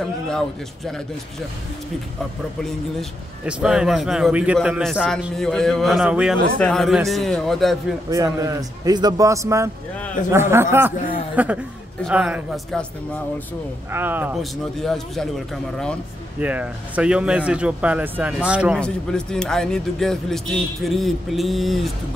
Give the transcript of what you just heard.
Something out, especially I don't speak properly English. It's fine, it's fine. We get the message. Me, whatever. No, we understand the message. What I feel. We understand. He's the boss man. Yeah. That's one of us guys. It's one of us customer also. The boss is not here, especially will come around. Yeah. So your message for Palestine is strong. My message to Palestine, I need to get Palestine free, please. To